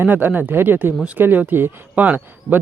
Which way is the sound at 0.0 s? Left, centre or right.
Right.